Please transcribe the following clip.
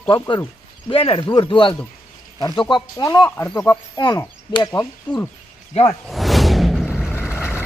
કોમ કરું, બેન અડધું અડધું હાલતું, અડધો કોપ ઓનો, અડધો કોપ ઓનો, બે કોમ પૂરું જવા.